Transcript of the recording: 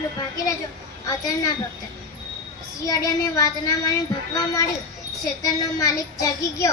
ભાગી લેજો, અવતર ના ભગતા. શિયાળિયાને વાત ના માની ભગવા માંડ્યું. ખેતરનો માલિક જાગી ગયો.